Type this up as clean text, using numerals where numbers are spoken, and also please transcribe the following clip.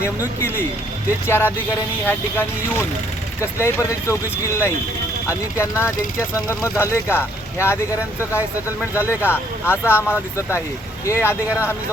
नेमणूक केली ते चार अधिकाऱ्यांनी ह्या ठिकाणी येऊन कसल्याही प्रकारची चौकशी केली नाही आणि त्यांना त्यांच्या संगनमत झाले का, ह्या अधिकाऱ्यांचं काय सेटलमेंट झाले का, असं आम्हाला दिसत आहे. हे अधिकाऱ्यांना आम्ही.